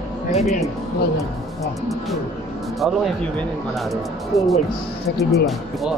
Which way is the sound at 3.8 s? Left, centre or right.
Centre.